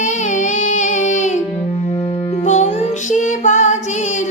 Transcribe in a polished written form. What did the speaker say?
বংশী বাজিল।